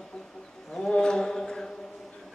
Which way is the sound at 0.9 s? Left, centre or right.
Centre.